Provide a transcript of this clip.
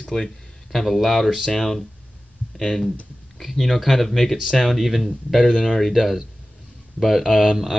Kind of a louder sound, and you know, kind of make it sound even better than it already does. But